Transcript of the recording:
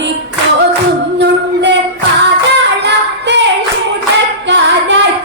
പോകുന്നുണ്ട് പാതാള വേളി മുടക്കാനായി.